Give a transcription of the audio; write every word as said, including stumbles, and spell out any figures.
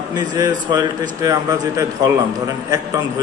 আপনি যে সয়েল টেস্টে আমরা যেটা ধরলাম, ধরেন এক টন।